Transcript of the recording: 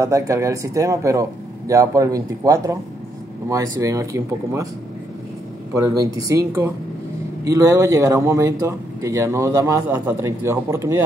Trata de cargar el sistema, pero ya va por el 24. Vamos a ver si ven aquí un poco más. Por el 25. Y luego llegará un momento que ya no da más, hasta 32 oportunidades.